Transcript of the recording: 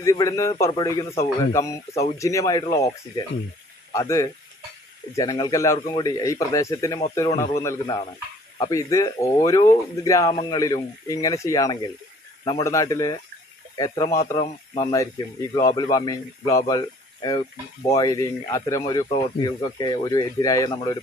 ഇത് ഇവിടുന്ന് പുറപ്പെടുവിക്കുന്ന സൗജന്യമായിട്ടുള്ള ഓക്സിജൻ അത് ജനങ്ങൾക്കെല്ലാവർക്കും കൂടി ഈ പ്രദേശത്തിന് മൊത്തം ഒരു ഉണർവ് നൽകുന്നതാണ്. അപ്പൊ ഇത് ഓരോ ഗ്രാമങ്ങളിലും ഇങ്ങനെ ചെയ്യുകയാണെങ്കിൽ നമ്മുടെ നാട്ടില് എത്രമാത്രം നന്നായിരിക്കും. ഈ global warming, global boiling അത്തരം ഒരു പ്രവൃത്തികൾക്കൊക്കെ ഒരു എതിരായ നമ്മുടെ ഒരു.